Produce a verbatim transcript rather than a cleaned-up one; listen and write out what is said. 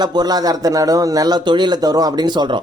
பொருளாதாரத்தை நடும், நல்ல தொழிலை தரும் அப்படின்னு சொல்கிறோம்.